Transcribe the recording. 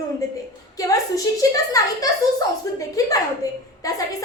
मिळवून देते. केवळ सुशिक्षितच नाही तर सुसंस्कृत देखील बनवते. त्यासाठी.